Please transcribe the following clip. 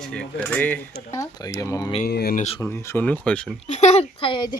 કરે તો અહીંયા મમ્મી અને સોની, સોની હોય સોની. ખાઈ.